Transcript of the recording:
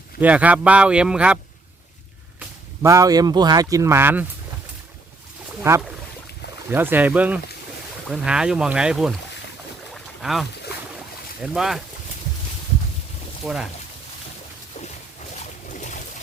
เนี่ยครับบ้าวเอ็มครับ บ้าวเอ็มผู้หากินหมาน ครับ เดี๋ยวใส่เบิ้ง เพิ่นหาอยู่หมองไหนพุ่น เอา เห็นบ่ พุ่นอ่ะ